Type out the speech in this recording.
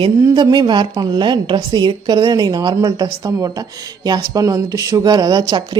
எந்தமே வேர் பண்ணல. ட்ரெஸ் இருக்கிறதே எனக்கு நார்மல் ட்ரெஸ் தான் போட்டேன். என் ஹஸ்பண்ட் வந்துட்டு சுகர், அதாவது சர்க்கரை.